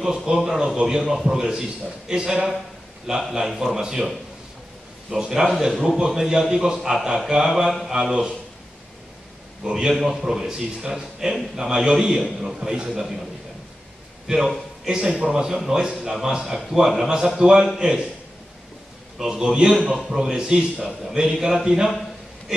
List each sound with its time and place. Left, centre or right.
0.0 s a man's voice: centre
5.1 s a man's voice: centre
9.7 s a man's voice: centre
12.6 s a man's voice: centre
14.2 s a man's voice: centre
19.1 s a man's voice: centre